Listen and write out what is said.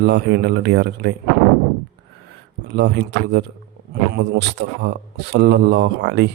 அல்லாஹுவின் நல்லடியார்களே, அல்லாஹின் தூதர் முகமது முஸ்தபா ஸல்லல்லாஹு அலைஹி.